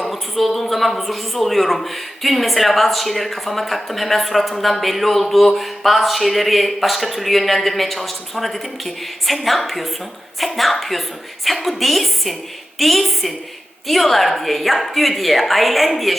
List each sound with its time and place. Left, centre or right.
0.1 s a woman's voice: centre